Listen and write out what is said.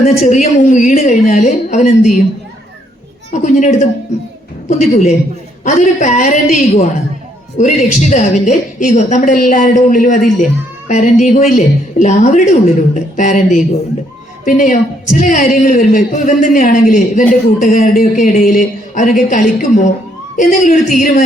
ചെറിയ മോൻ വീണ് കഴിഞ്ഞാൽ അവൻ എന്ത് ചെയ്യും? ആ കുഞ്ഞിനെ എടുത്ത് പൊന്തിക്കൂലേ? അതൊരു പാരന്റ് ഈഗോ ആണ്, ഒരു രക്ഷിതാവിന്റെ ഈഗോ. നമ്മുടെ എല്ലാവരുടെ ഉള്ളിലും അതില്ലേ? പാരന്റ് ഈഗോ ഇല്ലേ? എല്ലാവരുടെ ഉള്ളിലും ഉണ്ട് പാരന്റ് ഈഗോ ഉണ്ട്. പിന്നെയോ ചില കാര്യങ്ങൾ വരുമ്പോൾ, ഇപ്പൊ ഇവൻ തന്നെയാണെങ്കിൽ ഇവന്റെ കൂട്ടുകാരുടെയൊക്കെ ഇടയിൽ അവനൊക്കെ കളിക്കുമ്പോൾ എന്തെങ്കിലും ഒരു തീരുമാനം.